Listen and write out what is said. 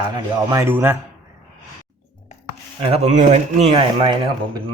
นะเดี๋ยวเอาไม้ดูนะ นะครับผมนี่ไงไม้นะครับผมเป็น